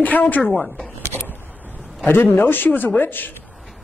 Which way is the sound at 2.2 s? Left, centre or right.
Left.